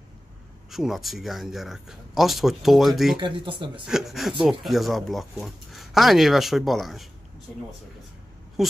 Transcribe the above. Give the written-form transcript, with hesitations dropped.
Suna cigány gyerek. Azt, hogy Toldi, Nokedlit azt nem veszik. Dob ki az ablakon. Hány éves vagy, Balázs? 28 vagyok.